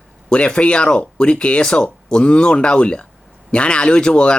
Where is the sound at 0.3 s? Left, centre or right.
Centre.